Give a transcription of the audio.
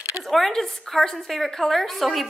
Because orange is Carson's favorite color, so he